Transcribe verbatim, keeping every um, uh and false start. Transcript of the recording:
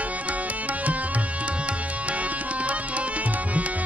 (no speech)